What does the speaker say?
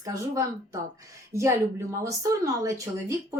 Скажу вам так, я люблю малосольну, але чоловік.